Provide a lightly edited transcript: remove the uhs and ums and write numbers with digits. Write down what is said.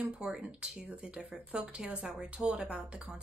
Important to the different folk tales that were told about the